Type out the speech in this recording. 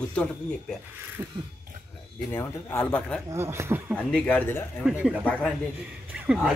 గుర్తుంటుందని చెప్పా. దీన్ని ఏమంటారు? ఆల్ బకరా, అన్ని గాడిదలా. ఏమంటారు బకరా అంటే ఏంటి?